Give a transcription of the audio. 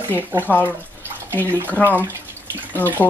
200 միլիգրամ։